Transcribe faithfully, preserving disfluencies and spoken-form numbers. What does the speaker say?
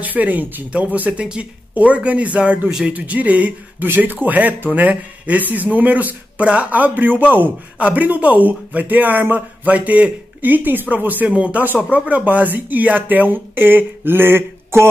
Diferente. Então você tem que organizar do jeito direito, do jeito correto, né? Esses números para abrir o baú. Abrindo o baú, vai ter arma, vai ter itens para você montar sua própria base e até um helicóptero.